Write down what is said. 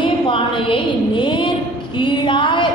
பானையை நேர் கீழாய்.